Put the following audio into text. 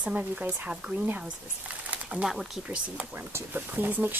Some of you guys have greenhouses, and that would keep your seeds warm too. But please make